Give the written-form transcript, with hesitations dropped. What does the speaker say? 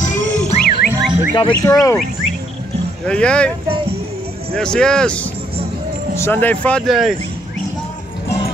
They're coming through. Yeah, yeah. Yes, yes. Sunday fun day.